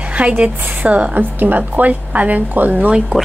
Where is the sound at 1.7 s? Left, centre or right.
Right.